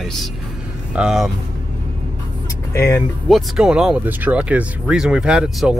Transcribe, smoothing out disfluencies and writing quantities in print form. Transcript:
Nice. And what's going on with this truck is, reason we've had it so